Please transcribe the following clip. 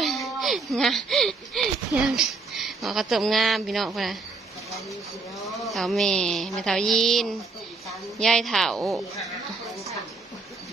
งาม งาม ห่อข้าวต้มงามพี่น้องพุ่นน่ะ เฒ่าแม่ แม่เฒ่ายีน ยายเฒ่า